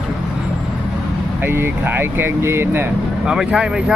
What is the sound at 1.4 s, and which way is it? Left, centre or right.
Speech, right.